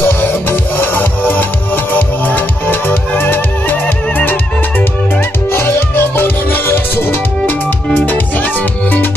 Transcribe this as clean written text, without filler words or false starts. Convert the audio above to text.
Aya nomoni Yesu.